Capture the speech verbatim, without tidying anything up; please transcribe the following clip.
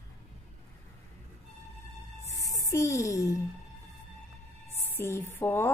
C. C for